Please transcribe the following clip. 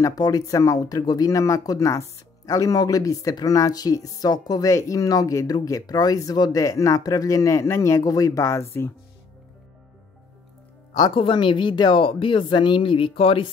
Na policama u trgovinama kod nas, ali mogli biste pronaći sokove i mnoge druge proizvode napravljene na njegovoj bazi. Ako vam je video bio zanimljiv i koristan,